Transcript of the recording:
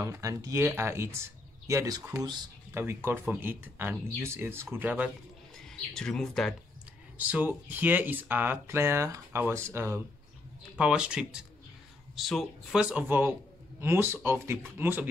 And here are it. Here are the screws that we got from it, and we use a screwdriver to remove that. So here is our plier, our power strip. So first of all, most of the